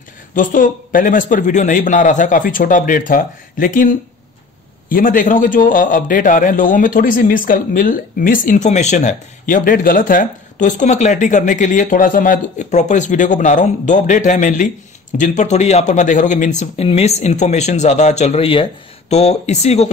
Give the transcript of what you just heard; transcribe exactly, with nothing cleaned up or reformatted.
दोस्तों पहले मैं इस पर वीडियो नहीं बना रहा था, काफी छोटा अपडेट था, लेकिन ये मैं देख रहा हूं कि जो अपडेट आ रहे हैं लोगों में थोड़ी सी मिस मिल मिस इन्फॉर्मेशन है, ये अपडेट गलत है, तो इसको मैं क्लैरिटी करने के लिए थोड़ा सा मैं प्रॉपर इस वीडियो को बना रहा हूं। दो अपडेट है मेनली जिन पर थोड़ी यहां पर मैं देख रहा हूं कि मिस इन्फॉर्मेशन ज्यादा चल रही है, तो इसी को।